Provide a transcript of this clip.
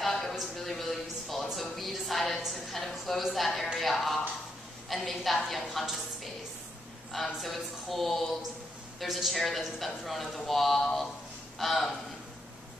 Thought it was really, really useful. And so we decided to kind of close that area off and make that the unconscious space. So it's cold, there's a chair that has been thrown at the wall.